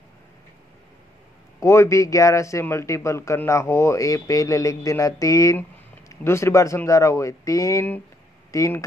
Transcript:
कोई भी 11 से मल्टीपल करना हो, ये पहले लिख देना 3। दूसरी बार समझा रहा हूँ, 3 3।